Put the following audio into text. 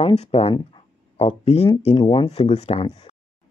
Time span of being in one single stance.